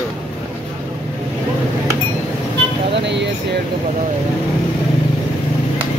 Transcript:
पता नहीं, ये सेठ को पता होगा।